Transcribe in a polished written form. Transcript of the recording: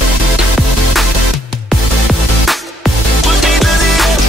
Push me to the edge.